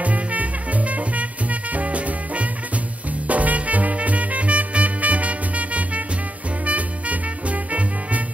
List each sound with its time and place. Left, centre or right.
0.0 s music: right